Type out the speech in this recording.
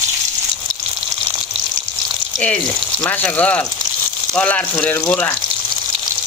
এই যে মাসে ঘর কলার থুরের বোড়া।